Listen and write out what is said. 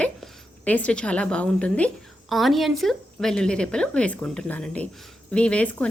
Taste చాలా బాగుంటుంది. Onions, వెల్లుల్లి రెబ్బలు వేసుకుంటున్నానండి. ఇవి వేసుకొని.